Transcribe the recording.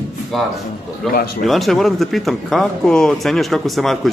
Stvarno, dobro. Baš lepo. Milanče, moram da te pitam, kako ocenjuješ kako se Marko